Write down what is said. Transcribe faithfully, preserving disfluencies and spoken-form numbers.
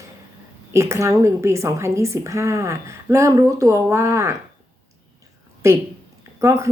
อีกครั้งหนึ่งปี สองพันยี่สิบห้า เริ่มรู้ตัวว่า ติดก็คือ